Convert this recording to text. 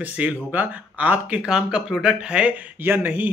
Cell होगा, आपके काम का प्रोडक्ट है या नहीं।